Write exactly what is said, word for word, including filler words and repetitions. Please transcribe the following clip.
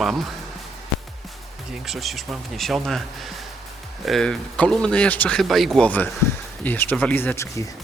Mam. Większość już mam wniesione. Yy, Kolumny jeszcze chyba i głowy. I jeszcze walizeczki.